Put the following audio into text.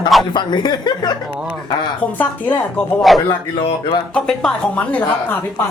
อยู่ฝั่งนี้ อ๋อ ผมซักทีแรกก็เพราะว่า เป็นหลักกิโลใช่ปะ ก็เป็นป้ายของมันนี่แหละครับเป็นป้าย